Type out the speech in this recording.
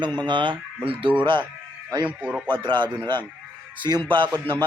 Ng mga moldura. Ngayon, puro kwadrado na lang. So yung bakod naman,